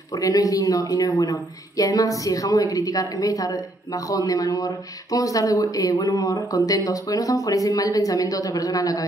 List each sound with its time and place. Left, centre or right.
0.1 s speech: left